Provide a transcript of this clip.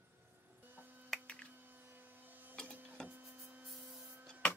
(no speech)